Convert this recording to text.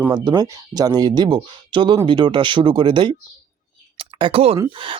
মাধ্যমে জানিয়ে দিব। চলুন ভিডিওটা শুরু করে দেই। এখন।